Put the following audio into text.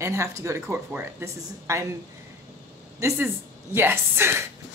and have to go to court for it. This is, yes.